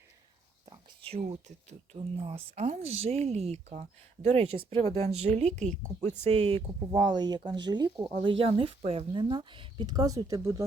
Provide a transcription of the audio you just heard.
Так, чути тут у нас Анжеліка. До речі, з приводу Анжеліки, це купували як Анжеліку, але я не впевнена. Підказуйте, будь ласка.